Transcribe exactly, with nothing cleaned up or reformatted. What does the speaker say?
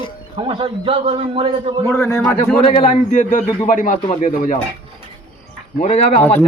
সমস্যা জল গরমে মরে গেছে বলে। মরবে না। আচ্ছা, মরে গেলে আমি দিয়ে দে- দু- দুবারই মাছ তোমার দিয়ে দেবো, যাও। মরে যাবে আমার।